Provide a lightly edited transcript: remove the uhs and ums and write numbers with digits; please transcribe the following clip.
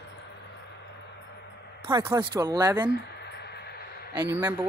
Probably close to 11. And you remember